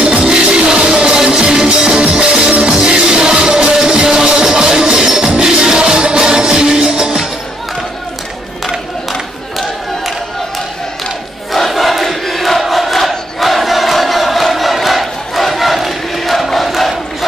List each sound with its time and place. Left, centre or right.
0.0 s music: right
11.5 s crowd: centre